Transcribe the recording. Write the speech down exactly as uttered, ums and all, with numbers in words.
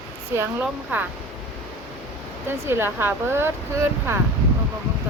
เสียงลมค่ะ จั่งซี้ล่ะค่ะ เบิดคืนค่ะเบิ่งเบิ่งเบิ่ง.